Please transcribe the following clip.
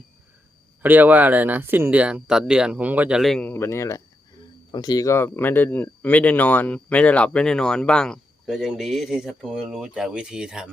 เขาเรียกว่าอะไรนะสิ้นเดือนตัดเดือนผมก็จะเร่งแบบนี้แหละ บางทีก็ไม่ได้นอน ไม่ได้หลับไม่ได้นอนบ้าง ก็ยังดีที่ทัพพูรู้จากวิธีทำ